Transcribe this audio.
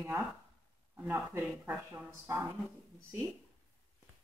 Up. I'm not putting pressure on the spine, as you can see.